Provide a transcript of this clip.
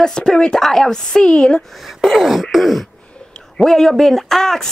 The spirit I have seen where you've been asked.